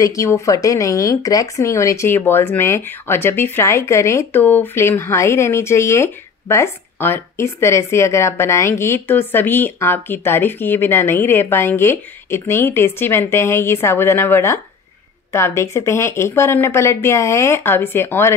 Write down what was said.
कि वो फटे नहीं, क्रैक्स नहीं होने चाहिए बॉल्स में। और जब भी फ्राई करें तो फ्लेम हाई रहनी चाहिए बस। और इस तरह से अगर आप बनाएंगी तो सभी आपकी तारीफ़ किए बिना नहीं रह पाएंगे, इतने ही टेस्टी बनते हैं ये साबूदाना वड़ा। तो आप देख सकते हैं एक बार हमने पलट दिया है। अब इसे और